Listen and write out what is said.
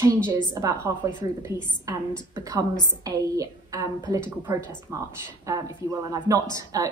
Changes about halfway through the piece and becomes a political protest march, if you will, and I've not